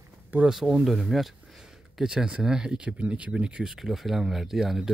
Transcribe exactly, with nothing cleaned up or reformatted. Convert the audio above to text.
Burası on dönüm yer. Geçen sene iki bin iki bin iki yüz kilo falan verdi. Yani.